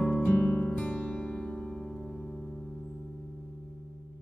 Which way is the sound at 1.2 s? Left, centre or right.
Centre.